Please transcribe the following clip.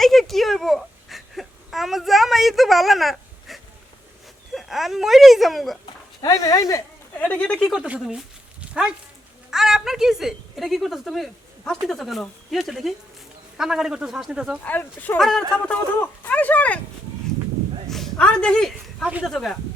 দেখে কি হইব? আমার জামাই তো ভালো না, আমি মরেই যাবো গা। এই মেয়ে, এই মেয়ে, এটা কি করতেছো তুমি? হ্যাঁ। আর আপনার কি হয়েছে? এটা কি করতেছো তুমি? ফাঁস নিতেছো কেন? কি হচ্ছে দেখি? কান্নাকাটি করতেছো, ফাঁস নিতেছো। আর সরেন। আরে আরে, থামো থামো থামো। আরে সরেন। আর দেখি, ফাঁস নিতেছো কেন?